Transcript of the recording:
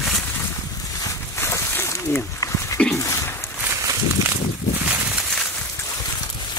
Iya.